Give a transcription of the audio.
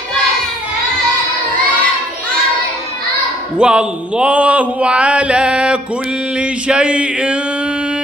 والله على كل شيء.